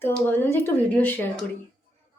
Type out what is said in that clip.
তো ভাবলাম যে একটু ভিডিও শেয়ার করি।